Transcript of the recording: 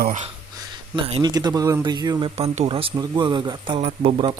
Nah, ini kita bakalan review map Panturas. Menurut gua agak-agak telat beberapa